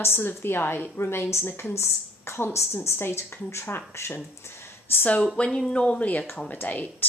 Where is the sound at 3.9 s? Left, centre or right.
Left.